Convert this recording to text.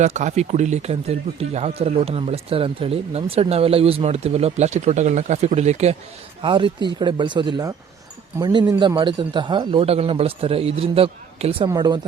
Coffee ಕುಡಿಲಿಕ್ಕೆ ಅಂತ ಹೇಳ್ಬಿಟ್ಟು ಯಾವ ಥರ ಲೋಟನ ಬಳಸ್ತಾರೆ ಅಂತೇಳಿ. ನಮ್ಮ ಸೈಡ್ ನಾವೆಲ್ಲ ಯೂಸ್ ಮಾಡ್ತೀವಲ್ಲ ಪ್ಲಾಸ್ಟಿಕ್ ಲೋಟಗಳನ್ನ ಕಾಫಿ ಕುಡಿಲಿಕ್ಕೆ, ಆ ರೀತಿ ಈ ಕಡೆ ಬಳಸೋದಿಲ್ಲ. ಮಣ್ಣಿನಿಂದ ಮಾಡಿದಂತಹ ಲೋಟಗಳನ್ನ ಬಳಸ್ತಾರೆ. ಇದರಿಂದ ಕೆಲಸ ಮಾಡುವಂಥ.